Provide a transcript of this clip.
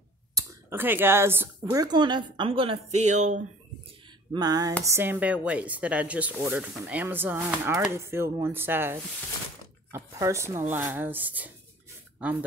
Okay, guys, I'm gonna fill my sandbag weights that I just ordered from Amazon. I already filled one side. I personalized the